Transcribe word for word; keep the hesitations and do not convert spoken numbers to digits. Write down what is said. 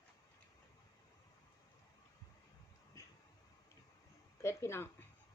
เผ็ดพี่น้อง